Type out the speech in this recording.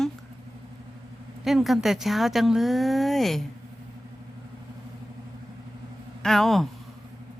เล่นกันแต่เช้าจังเลย เอา